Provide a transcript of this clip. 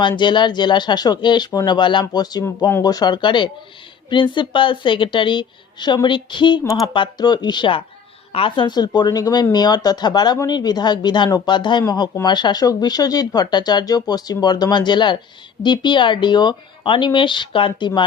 জেলার জেলা শাসক এস পূর্ণবালাম, পশ্চিমবঙ্গ সরকারের প্রিন্সিপাল সেক্রেটারি সমরীক্ষী মহাপাত্র ঈশা, আসানসোল পৌর নিগমের মেয়র তথা বারাবনির বিধায়ক বিধান উপাধ্যায়, মহকুমার শাসক বিশ্বজিৎ ভট্টাচার্য, পশ্চিম বর্ধমান জেলার ডিপিআরডিও অনিমেষ কান্তি।